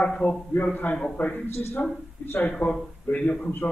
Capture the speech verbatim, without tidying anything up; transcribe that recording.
Of real-time operating system, which I call radio control.